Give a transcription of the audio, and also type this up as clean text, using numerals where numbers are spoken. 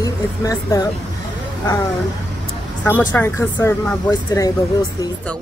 It's messed up. So I'm gonna try and conserve my voice today, but we'll see. So.